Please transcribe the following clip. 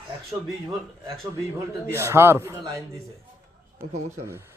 120 volt, 120 volt দিয়ে sharp. Line দিছে। সমস্যা নেই।